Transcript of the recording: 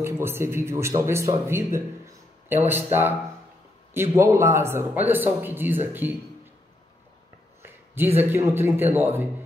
Que você vive hoje. Talvez sua vida ela está igual Lázaro. Olha só o que diz aqui. Diz aqui no 39.